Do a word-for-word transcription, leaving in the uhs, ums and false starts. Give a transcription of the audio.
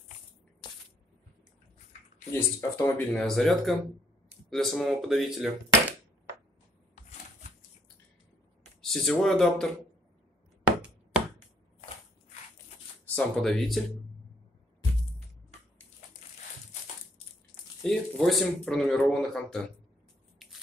Есть автомобильная зарядка для самого подавителя, сетевой адаптер, сам подавитель и восемь пронумерованных антенн.